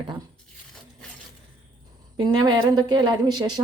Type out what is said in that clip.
കേട്ടോ. പിന്നെ വേറെ എന്തൊക്കെയാണ് എല്ലാവരും വിശേഷം?